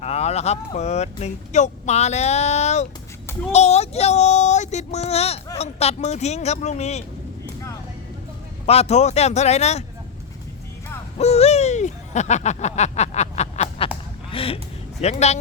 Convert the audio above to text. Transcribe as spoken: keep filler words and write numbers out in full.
เอาละครับ เปิดหนึ่งยกมาแล้ว โอ้ยเกี่ยวโอ้ยติดมือฮะ ต้องตัดมือทิ้งครับลูกนี้ ปาโถแต้มเท่าไหร่นะ อุ้ย เสียงดัง